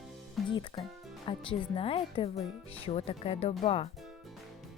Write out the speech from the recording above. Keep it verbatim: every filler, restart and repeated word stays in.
Дітки, а чи знаєте ви, що таке доба?